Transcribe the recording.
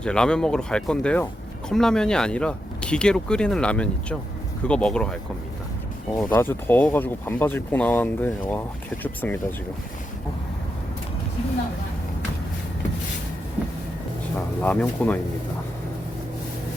이제 라면 먹으러 갈 건데요. 컵라면이 아니라 기계로 끓이는 라면 있죠? 그거 먹으러 갈 겁니다. 낮에 더워가지고 반바지 입고 나왔는데 와, 개춥습니다 지금. 자, 라면 코너입니다.